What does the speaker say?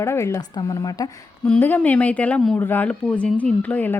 వెళ్ళొస్తామన్నమాట. ముందుగా మేమైతే ఇలా 3 రాళ్ళు పూజించి ఇంట్లో ఇలా.